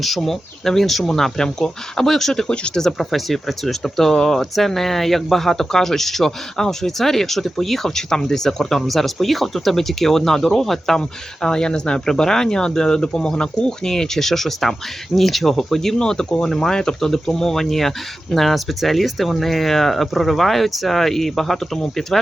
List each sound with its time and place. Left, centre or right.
0.0 s speech: centre
1.1 s speech: centre
2.5 s speech: left
2.8 s speech: centre
16.0 s speech: centre